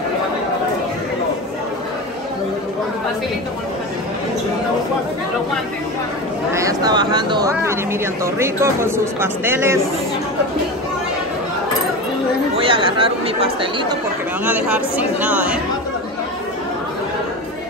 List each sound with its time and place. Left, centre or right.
6.5 s speech: centre
12.5 s speech: centre
14.4 s speech: centre